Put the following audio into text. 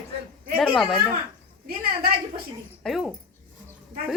धर बाबा, धर. दे ना दाजी पशी दे. अयो.